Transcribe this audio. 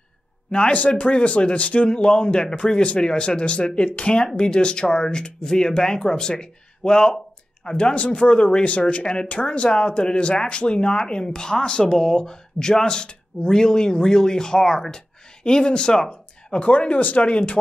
Now, I said previously that student loan debt, in a previous video I said this, that it can't be discharged via bankruptcy. Well, I've done some further research, and it turns out that it is actually not impossible, just really, really hard. Even so, according to a study in